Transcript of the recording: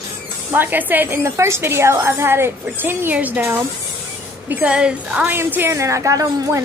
Like I said in the first video, I've had it for 10 years now because I am 10 and I got them when